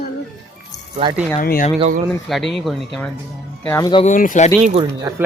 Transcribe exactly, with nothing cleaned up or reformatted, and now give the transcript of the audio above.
ফ্ল্যাটিং আমি আমি কাউকে কোনোদিন ফ্ল্যাটিংই করিনি ক্যামেরার দিকে। আমি কাউকে কোনোদিন ফ্ল্যাটিংই করিনি আর।